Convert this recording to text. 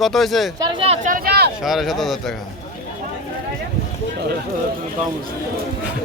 কত হয়েছে? 7,500 টাকা।